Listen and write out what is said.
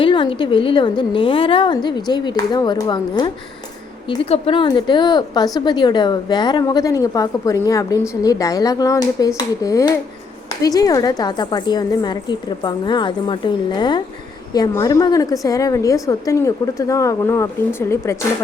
Fail வாங்கிட்டு வெளியில் வந்து நேராக வந்து விஜய் வீட்டுக்கு தான் வருவாங்க. இதுக்கப்புறம் வந்துட்டு பசுபதியோட வேறு முகத்தை நீங்கள் பார்க்க போகிறீங்க அப்படின்னு சொல்லி டயலாக்லாம் வந்து பேசிக்கிட்டு விஜயோட தாத்தா பாட்டியை வந்து மிரட்டிகிட்டு இருப்பாங்க. அது மட்டும் இல்லை, என் மருமகனுக்கு சேர வேண்டிய சொத்தை நீங்கள் கொடுத்து தான் ஆகணும் அப்படின்னு சொல்லி பிரச்சனை.